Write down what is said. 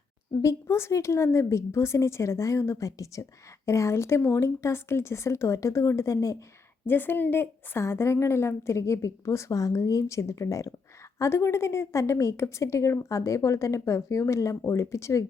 Big boss വീട്ടിൽ വന്ന് big ബോസിനെ ചെറുതായി ഒന്ന് പറ്റിച്ചു. രാവിലത്തെ മോർണിംഗ് ടാസ്കിൽ ജസൽ തോറ്റതുകൊണ്ട് തന്നെ ജസലിന്റെ സാധനങ്ങളെല്ലാം തിരികെ ബിഗ് ബോസ് വാങ്ങുകയും ചെയ്തിട്ടുണ്ടായിരുന്നു. അതുകൊണ്ട് തന്നെ തന്റെ മേക്കപ്പ് സെറ്റുകളും അതേപോലെ തന്നെ പെർഫ്യൂമെല്ലാം ഒളിപ്പിച്ച്.